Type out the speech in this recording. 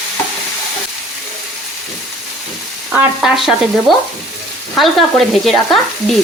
আর তার সাথে দেব হালকা করে ভেজে রাখা ডিম।